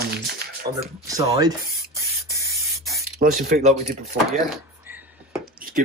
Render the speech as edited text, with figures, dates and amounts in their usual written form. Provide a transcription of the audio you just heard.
On the side. Nice and thick like we did before, yeah? Just give